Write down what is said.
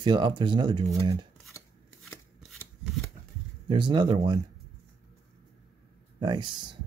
Feel up, there's another dual land. There's another one. Nice.